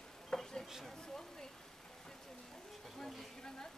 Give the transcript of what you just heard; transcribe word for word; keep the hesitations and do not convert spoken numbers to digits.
Сонный. С этими. Вон здесь гранат.